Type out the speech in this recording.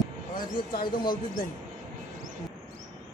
હવે હજુ એક ચાવી તો મળતી જ નહીં.